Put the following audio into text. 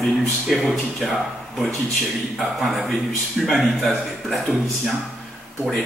Vénus Erotica, Botticelli a peint la Vénus Humanitas des platoniciens pour les